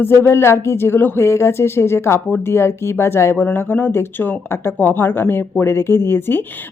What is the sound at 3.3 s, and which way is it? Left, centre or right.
Speech, left.